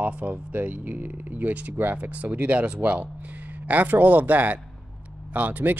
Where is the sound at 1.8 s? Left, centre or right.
Right.